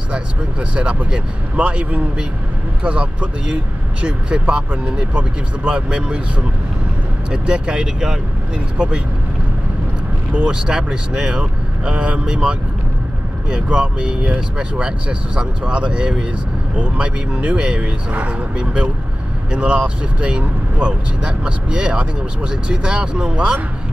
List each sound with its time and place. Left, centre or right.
0.1 s speech: right
7.2 s speech: centre
10.3 s speech: centre